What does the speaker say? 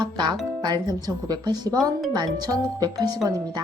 각각 13,980원, 11,980원입니다.